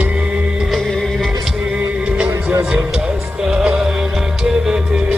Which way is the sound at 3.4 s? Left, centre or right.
Centre.